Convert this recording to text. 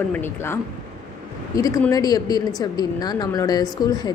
பண்ணிக்கலாம். இதுக்கு முன்னாடி எப்படி இருந்துச்சு அப்படின்னா, நம்மளோட ஸ்கூல்.